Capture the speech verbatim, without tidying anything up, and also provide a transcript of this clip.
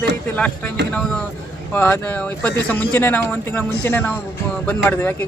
ಅದೇ ರೀತಿ ಲಾಸ್ಟ್ ಟೈಮಿಗೆ ನಾವು ಇಪ್ಪತ್ತು ದಿವಸ ಮುಂಚೆನೇ ನಾವು ಒಂದು ತಿಂಗಳ ಮುಂಚೆನೇ ನಾವು ಬಂದ್ ಮಾಡಿದ್ವಿ. ಯಾಕೆ?